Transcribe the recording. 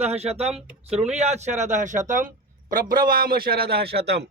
शतम शृणुयात शरदः शतम प्रब्रवाम शरदः शतम.